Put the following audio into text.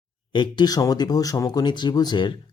একটি সমদ্বিবাহু সমকোণী ত্রিভুজের